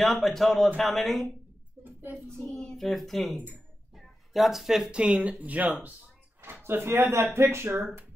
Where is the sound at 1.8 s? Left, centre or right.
Right.